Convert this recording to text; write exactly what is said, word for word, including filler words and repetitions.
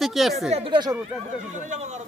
কে আসছে? দুটা সরবো, দুটা সরবো।